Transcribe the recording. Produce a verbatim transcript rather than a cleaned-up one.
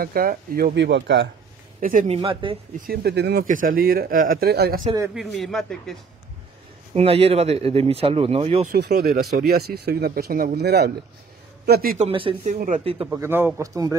Acá, yo vivo acá. Ese es mi mate y siempre tenemos que salir a, a, a hacer hervir mi mate, que es una hierba de, de mi salud, ¿no? Yo sufro de la psoriasis, soy una persona vulnerable. Un ratito me senté un ratito porque no hago costumbre.